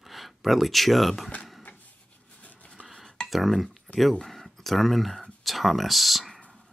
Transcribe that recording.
Bradley Chubb. Thurman Thomas.